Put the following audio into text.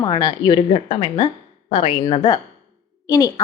ഈ ഒരു ഘട്ടമെന്ന് പറയുന്നത്. ഇനി